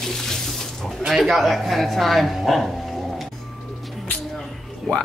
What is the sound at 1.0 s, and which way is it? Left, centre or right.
Speech, centre.